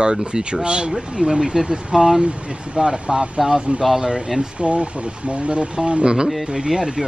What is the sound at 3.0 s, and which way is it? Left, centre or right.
Speech, right.